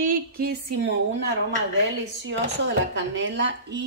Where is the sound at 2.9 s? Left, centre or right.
Right.